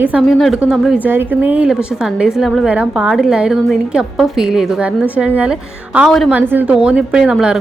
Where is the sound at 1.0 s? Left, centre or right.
Right.